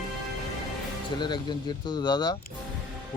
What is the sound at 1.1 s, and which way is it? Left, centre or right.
Speech, centre.